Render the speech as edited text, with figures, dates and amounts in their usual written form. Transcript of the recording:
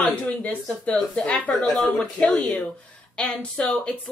Not doing this, the effort alone would kill you. And so it's